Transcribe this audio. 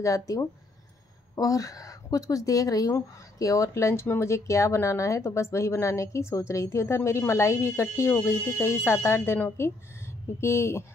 जाती हूँ और कुछ कुछ देख रही हूँ कि और लंच में मुझे क्या बनाना है, तो बस वही बनाने की सोच रही थी। उधर मेरी मलाई भी इकट्ठी हो गई थी कई 7-8 दिनों की, क्योंकि।